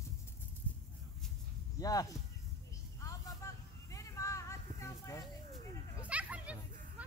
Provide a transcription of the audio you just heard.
Yes. Abla bak benim ha Hatice ablaya.